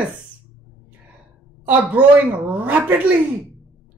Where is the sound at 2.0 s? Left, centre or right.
Centre.